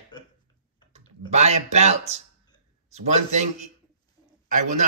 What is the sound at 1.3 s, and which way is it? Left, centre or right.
Speech, right.